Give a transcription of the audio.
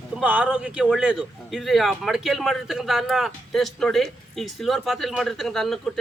ತುಂಬ ಆರೋಗ್ಯಕ್ಕೆ ಒಳ್ಳೆಯದು. ಇಲ್ಲಿ ಆ ಮಡಿಕೆಯಲ್ಲಿ ಮಾಡಿರ್ತಕ್ಕಂಥ ಅನ್ನ ಟೇಸ್ಟ್ ನೋಡಿ, ಈಗ ಸಿಲ್ವರ್ ಪಾತ್ರೆಯಲ್ಲಿ ಮಾಡಿರ್ತಕ್ಕಂಥ ಅನ್ನಕ್ಕೂ.